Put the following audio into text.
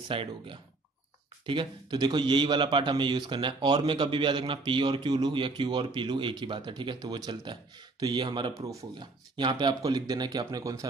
Side हो गया, ठीक है। तो देखो यही वाला पार्ट हमें यूज करना है, और मैं कभी भी याद रखना पी और क्यू लूँ या क्यू और पी लूँ एक ही बात है, ठीक है, तो वो चलता है। तो ये हमारा प्रूफ हो गया। यहाँ पे आपको लिख देना कि आपने कौन सा।